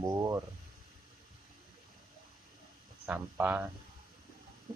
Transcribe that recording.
Sampah.